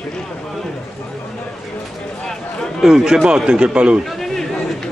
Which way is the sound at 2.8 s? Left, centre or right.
Centre.